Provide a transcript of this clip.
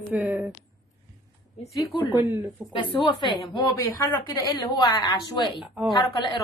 في في كله. كل. بس هو فاهم، هو بيحرك كده إيه اللي هو عشوائي. حركة لا.